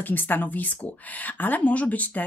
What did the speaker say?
Takim stanowisku, ale może być też